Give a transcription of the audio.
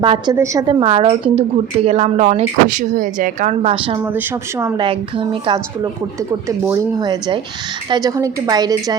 বাচ্চাদের সাথে মারাও কিন্তু ঘুরতে গেলে আমরা অনেক খুশি হয়ে যাই, কারণ বাসার মধ্যে সবসময় আমরা একঘেয়েমি কাজগুলো করতে করতে বোরিং হয়ে যাই। তাই যখন একটু বাইরে যাই।